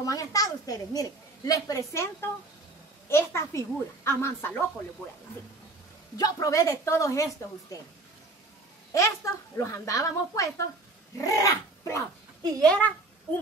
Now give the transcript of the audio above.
¿Cómo han estado ustedes? Miren, les presento esta figura, a Manzaloco les voy a decir. Yo probé de todos estos ustedes. Estos los andábamos puestos, y era un